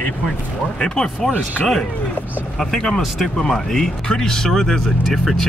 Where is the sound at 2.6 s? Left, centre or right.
Centre.